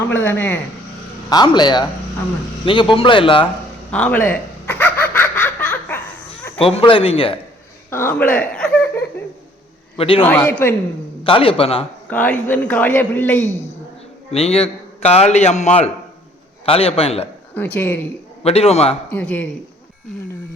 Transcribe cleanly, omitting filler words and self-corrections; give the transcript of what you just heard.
ஆம்பளை தானே? ஆம்பளையா? ஆமாம். நீங்கள் பொம்பளை இல்ல? ஆம்பளை. பொம்பளை நீங்கள். ஆம்பளை. வெட்டிடுவோமா? காளியப்பன். காளியப்பனா? காளியப்பன், காளிய பிள்ளை. நீங்கள் காளி அம்மாள், காளியப்பன் இல்லை. ஆ, சரி. வெட்டிடுவோமா? ஆ, சரி.